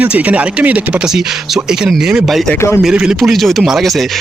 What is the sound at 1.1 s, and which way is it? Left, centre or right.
Speech, centre.